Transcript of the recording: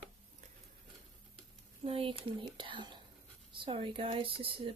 Now you can leap down. Sorry guys, this is a